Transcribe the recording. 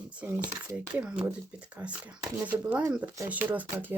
Кінці місяця, які вам будуть підказки. Не забуваємо про те, що розклад є.